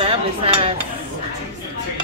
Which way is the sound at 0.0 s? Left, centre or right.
Right.